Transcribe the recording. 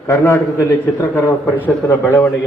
ಕರ್ನಾಟಕದಲ್ಲಿ ಚಿತ್ರಕಲಾ ಪರಿಷತ್ತಿನ ಬೆಳವಣಿಗೆ.